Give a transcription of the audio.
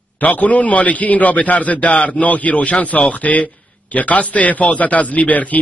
تا کنون مالکی این را به طرز دردناکی روشن ساخته که قصد حفاظت از لیبرتی.